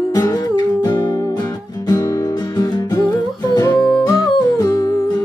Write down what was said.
Ooh.